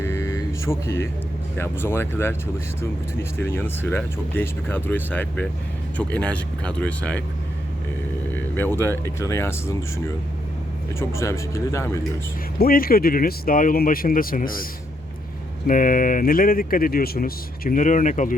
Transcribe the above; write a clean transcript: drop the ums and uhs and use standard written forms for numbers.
Çok iyi. Yani bu zamana kadar çalıştığım bütün işlerin yanı sıra çok genç bir kadroya sahip ve çok enerjik bir kadroya sahip. Ve o da ekrana yansıdığını düşünüyorum. Çok güzel bir şekilde devam ediyoruz. Bu ilk ödülünüz. Daha yolun başındasınız. Evet. Nelere dikkat ediyorsunuz? Kimlere örnek alıyorsunuz?